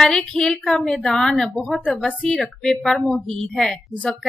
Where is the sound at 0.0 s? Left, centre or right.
Centre.